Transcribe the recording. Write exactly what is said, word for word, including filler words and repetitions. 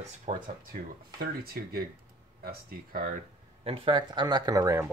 It supports up to thirty-two gig S D card. In fact, I'm not gonna ramble.